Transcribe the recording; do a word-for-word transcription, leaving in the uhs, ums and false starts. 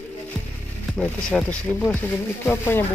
Berarti seratus ribu segini. Itu apanya, Bu?